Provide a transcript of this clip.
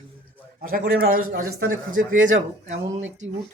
আশা করি আমরা রাজস্থানে খুঁজে পেয়ে যাব এমন একটি উট।